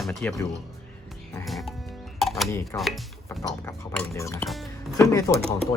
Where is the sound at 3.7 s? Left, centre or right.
Centre.